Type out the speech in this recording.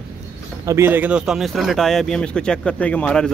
अभी ये देखें दोस्तों, हमने इस तरह लिटाया, अभी हम इसको चेक करते हैं कि हमारा।